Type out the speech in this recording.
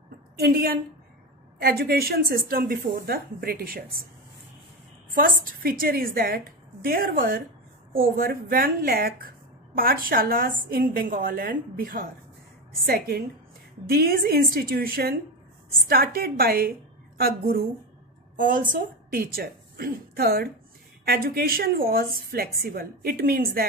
Indian education system before the Britishers. First feature is that there were over 1 lakh Pathshalas in Bengal and Bihar. Second, these institutions started by a guru, also teacher. Third, education was flexible. It means that